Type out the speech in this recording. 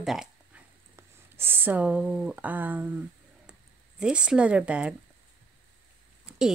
Bag. So this leather bag.